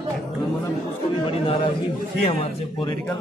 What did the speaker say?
मतलब उसको भी बड़ी नाराज़गी थी हमारे से पॉलिटिकल।